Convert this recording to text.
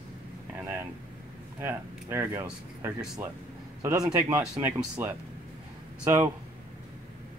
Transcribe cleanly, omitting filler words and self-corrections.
And then, yeah, there it goes. There's your slip. So it doesn't take much to make them slip. So